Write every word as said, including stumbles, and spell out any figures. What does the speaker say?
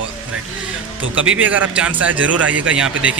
Right. तो कभी भी अगर आप चांस आए ज़रूर आइएगा यहाँ पे देखिए।